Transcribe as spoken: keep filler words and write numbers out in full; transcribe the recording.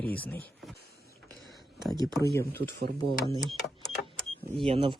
Різний. Так, і проєм тут фарбований. Є.